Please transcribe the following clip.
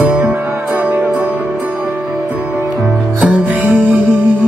अभी।